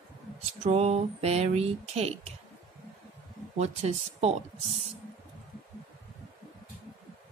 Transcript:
Strawberry cake, water sports.